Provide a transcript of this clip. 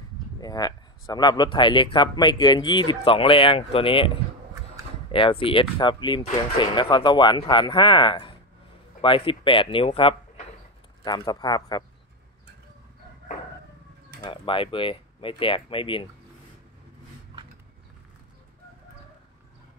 นี่ฮะสำหรับรถไถเล็กครับไม่เกิน22แรงตัวนี้ LCS ครับริมเชียงเสงนครสวรรค์ผ่าน5ใบ18นิ้วครับ ตามสภาพครับ ใบเบยไม่แตกไม่บิน